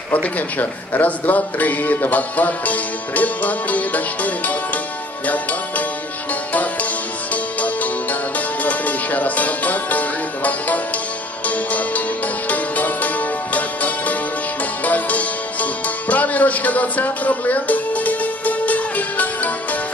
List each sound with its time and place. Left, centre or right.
0.1 s speech: left
5.2 s music: left